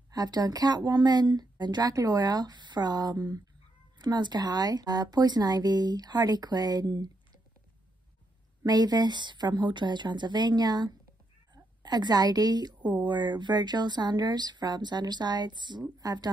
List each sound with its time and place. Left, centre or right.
0.1 s a woman's voice: right
8.6 s a woman's voice: right
15.8 s speech: right